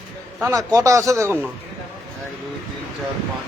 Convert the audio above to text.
না না, কটা আছে দেখুন না। 1 2 3 4 5।